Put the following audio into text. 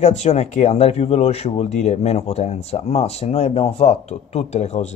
L'implicazione è che andare più veloce vuol dire meno potenza, ma se noi abbiamo fatto tutte le cose